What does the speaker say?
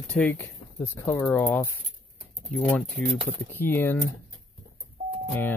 Take this cover off. You want to put the key in and